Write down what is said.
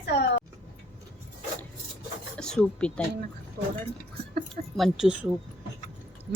Soup पित आहे, मंचू soup.